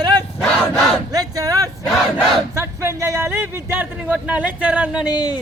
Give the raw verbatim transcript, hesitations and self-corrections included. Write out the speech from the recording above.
Lecturers suspend చేయాలి విద్యార్థిని కొట్టిన లెక్చరర్లని.